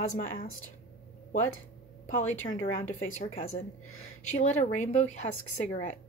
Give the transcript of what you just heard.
Ozma asked. What? Polly turned around to face her cousin. She lit a rainbow husk cigarette.